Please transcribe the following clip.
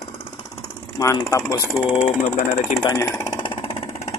Mantap bosku, mudah-mudahan ada cintanya.